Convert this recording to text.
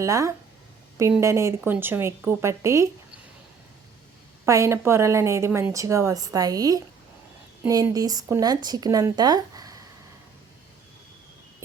పిండి అనేది కొంచెం ఎక్కువ పట్టి పైన పొరలు అనేది మంచిగా వస్తాయి. నేను తీసుకున్న చికెన్ అంతా.